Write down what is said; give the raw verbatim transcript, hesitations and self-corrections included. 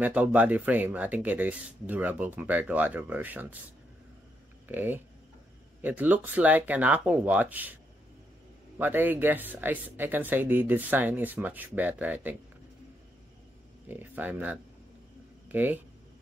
Metal body frame, I think it is durable compared to other versions. Okay. It looks like an Apple Watch, but I guess I, I can say the design is much better, I think. If I'm not. Okay.